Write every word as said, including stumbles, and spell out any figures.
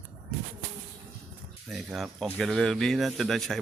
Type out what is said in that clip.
นี่ครับออกเร็วๆนี้นะจะได้ใช้